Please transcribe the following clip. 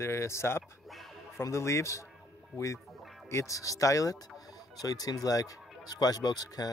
The sap from the leaves with its stylet, so it seems like squash bugs